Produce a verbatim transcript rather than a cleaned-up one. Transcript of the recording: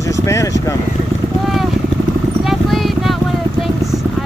Your Spanish coming? Eh, definitely not one of the things.